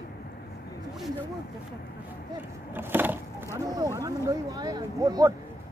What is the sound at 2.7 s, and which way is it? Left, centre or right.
Speech, centre.